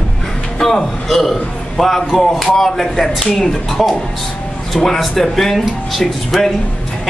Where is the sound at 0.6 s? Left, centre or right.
Centre.